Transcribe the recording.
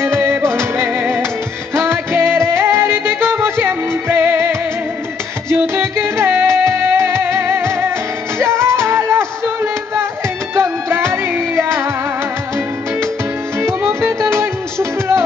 De volver a quererte como siempre yo te querré. Ya la soledad encontraría como pétalo en su flor.